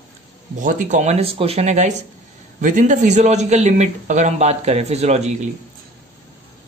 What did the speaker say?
बहुत ही common question है guys. Within the physiological limit अगर हम बात करें फिजियोलॉजिकली।